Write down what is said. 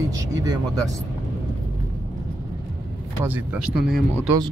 Idemo desno. Pazite što nema odozgo.